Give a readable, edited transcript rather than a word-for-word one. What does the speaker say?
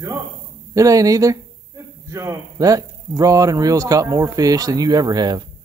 It ain't either. It's junk. That rod and reel's caught more fish than you ever have.